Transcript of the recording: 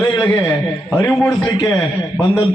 ಜನಗಳಿಗೆ ಅರಿವು ಮೂಡಿಸಲಿಕ್ಕೆ ಬಂದಂತ.